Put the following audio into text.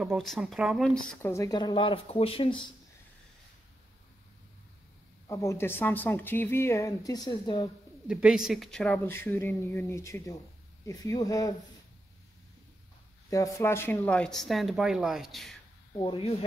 About some problems because I got a lot of questions about the Samsung TV, and this is the basic troubleshooting you need to do. If you have the flashing light, standby light, or you